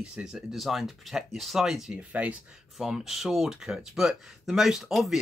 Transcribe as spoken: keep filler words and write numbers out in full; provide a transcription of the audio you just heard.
That are designed to protect your sides of your face from sword cuts. But the most obvious